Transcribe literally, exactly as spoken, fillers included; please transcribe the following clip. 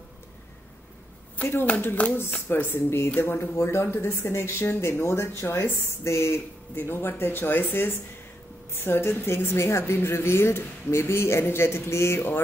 They don't want to lose person B. They want to hold on to this connection. They know the choice. They, they know what their choice is. Certain things may have been revealed, maybe energetically or